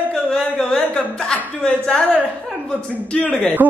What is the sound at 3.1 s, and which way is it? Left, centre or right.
Speech, left.